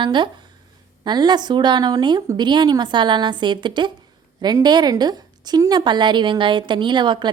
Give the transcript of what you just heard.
நல்லா சூடானவுடனே பிரியாணி மசாலாலாம் சேர்த்துட்டு ரெண்டே ரெண்டு சின்ன பல்லாரி வெங்காயத்தை நீல வாக்கில்.